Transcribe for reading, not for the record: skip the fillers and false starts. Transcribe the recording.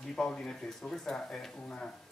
Di polline fresco. Questa è una